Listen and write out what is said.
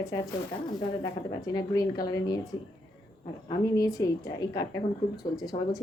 কাছে আছে ওটা, আমি তোমাদের দেখাতে পারছি না, গ্রিন কালারে নিয়েছি। আর আমি নিয়েছি এইটা, এই কার্ডটা এখন খুব চলছে, সবাই বলছে।